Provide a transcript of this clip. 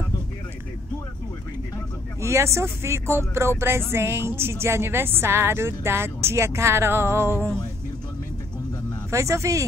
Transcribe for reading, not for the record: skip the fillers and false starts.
E a Sophie comprou o presente de aniversário da tia Carol. Foi, Sophie?